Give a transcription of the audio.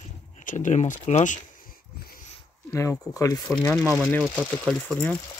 Aici doi masculași. Neo cu californian, mamă neo, tată californian.